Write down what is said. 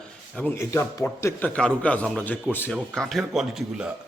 এবং এটার প্রত্যেকটা কারুকাজ আমরা যে করছি এবং কাঠের কোয়ালিটিগুলা।